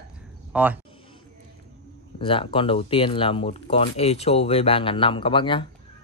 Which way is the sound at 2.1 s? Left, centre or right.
Centre.